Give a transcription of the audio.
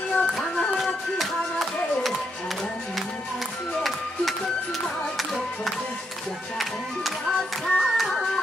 輝き放て、新明日へ季節巻き起こせ、やさえやさ。